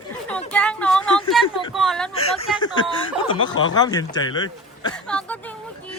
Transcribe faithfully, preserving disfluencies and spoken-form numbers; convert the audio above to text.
หนูแกล้งน้องน้องแกล้งหนูก่อนแล้วหนูก็แกล้งน้อง ต้องมาขอความเห็นใจเลย น้องก็จริงเมื่อกี้